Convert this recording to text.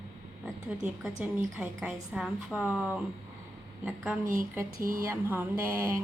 วัตถุดิบก็จะมีไข่ไก่3ฟอง แล้วก็มีกระเทียมหอมแดง